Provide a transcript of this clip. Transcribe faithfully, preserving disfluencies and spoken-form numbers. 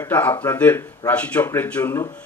একটা আপনাদের রাশিচক্রের জন্য।